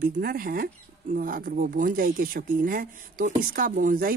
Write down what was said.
Beginner हैं, अगर वो बोनसाई के शौकीन हैं तो इसका बोनसाई।